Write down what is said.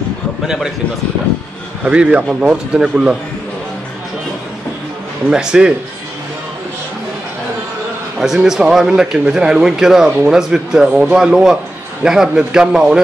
ربنا يبارك للناس كلها. حبيبي يا أحمد، نورت الدنيا كلها. ام حسين، عايزين نسمع بقى منك كلمتين حلوين كده بمناسبة موضوع اللي هو ان إحنا بنتجمع.